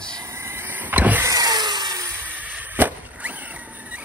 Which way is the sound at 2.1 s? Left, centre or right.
Right.